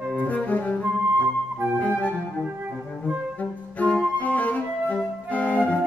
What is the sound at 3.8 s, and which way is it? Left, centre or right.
Flute, left.